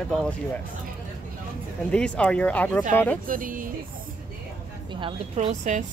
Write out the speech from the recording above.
US. And these are your agro products? Goodies. We have the process.